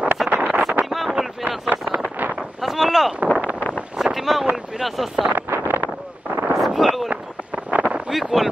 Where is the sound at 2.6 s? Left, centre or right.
Centre.